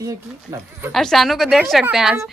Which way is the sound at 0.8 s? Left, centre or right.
Centre.